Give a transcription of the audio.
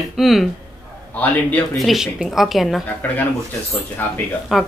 All India free shipping. Okay అన్న. ఎక్కడికైనా book చేసుకోవచ్చు హ్యాపీగా.